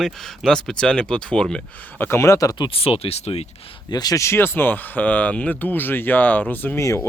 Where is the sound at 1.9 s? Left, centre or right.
Left.